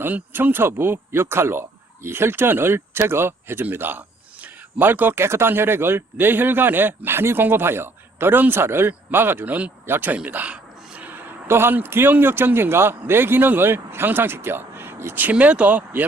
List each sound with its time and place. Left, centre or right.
0.0 s a man's voice: right